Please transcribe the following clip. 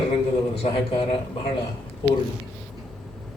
ರಂಗದವರ ಸಹಕಾರ ಬಹಳ ಪೂರ್ಣ.